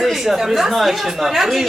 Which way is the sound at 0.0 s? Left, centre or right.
Centre.